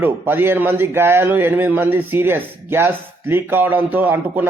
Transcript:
15 మంది గాయాలు, 8 మంది serious. Gas leak కావడంతో అంటుకున్న.